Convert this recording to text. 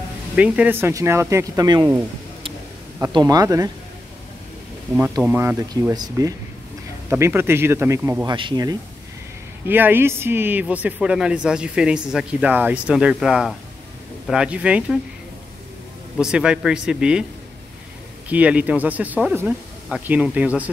Bem interessante, né? Ela tem aqui também a tomada, né? Uma tomada aqui USB. Tá bem protegida também com uma borrachinha ali. E aí, se você for analisar as diferenças aqui da Standard para Adventure, você vai perceber que ali tem os acessórios, né? Aqui não tem os acessórios.